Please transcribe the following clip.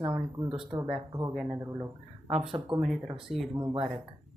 अस्सलाम दोस्तों, back to हो गया अनदर व्लॉग। आप सबको मेरी तरफ से ईद मुबारक।